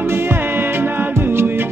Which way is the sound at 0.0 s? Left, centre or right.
Right.